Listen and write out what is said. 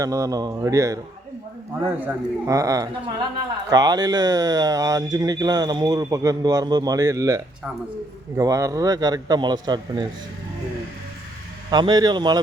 அன்னதானம் ரெடி ஆயிரும். மழை சாமி. ஆ ஆ காலையில் 5 மணிக்கெலாம் நம்ம ஊர் பக்கம் இருந்து வரும்போது மழையே இல்லை. ஆமாம் சார். இங்கே வர்ற கரெக்டாக மழை ஸ்டார்ட் பண்ணிடுச்சு. நம்ம ஏரியாவில் மழை.